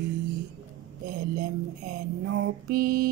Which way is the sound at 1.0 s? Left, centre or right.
Right.